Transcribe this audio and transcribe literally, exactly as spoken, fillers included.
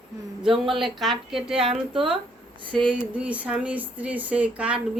জঙ্গলে কাঠ কেটে আনতো, সেই দুই স্বামী স্ত্রী সেই কাঠ।